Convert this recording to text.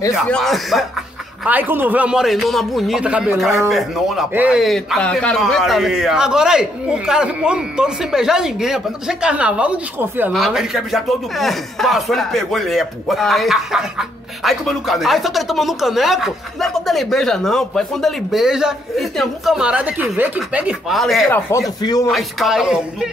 Esse ano. Aí quando vê uma morenona bonita, cabelão. Pernona, pai. Eita, cara, não aguenta ver. Agora aí, o cara fica o ano todo sem beijar ninguém, rapaz. Sem carnaval não desconfia não, né? Ele quer beijar todo mundo. Passou, ele pegou, ele é, pô. Aí toma no caneco. Aí só que ele toma no caneco, não é quando ele beija não, pô. É quando ele beija e tem algum camarada que vê, que pega e fala, tira foto, filma. Aí escala logo.